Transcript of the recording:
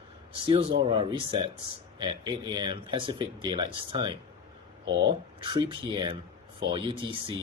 Seal's Aura resets at 8 AM Pacific Daylight Time, or 3 PM for UTC